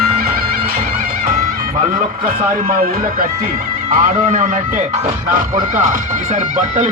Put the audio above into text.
మళ్ళొక్కసారి మా ఊళ్ళోకి వచ్చి ఆడోనే ఉన్నట్టే నా కొడుక ఈసారి బట్టలు.